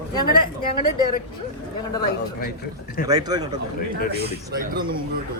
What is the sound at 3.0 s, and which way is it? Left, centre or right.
Speech, centre.